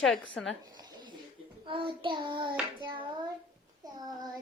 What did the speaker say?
Şarkısını.